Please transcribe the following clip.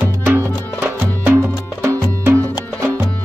(no speech)